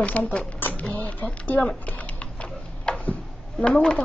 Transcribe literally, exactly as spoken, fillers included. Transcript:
Santo. Efectivamente. No me gusta.